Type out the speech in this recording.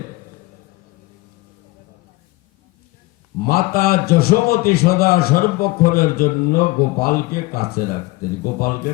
মাতা যশোমতী সদা সর্বক্ষণের জন্য গোপালকে কাছে রাখতেন, গোপালকে।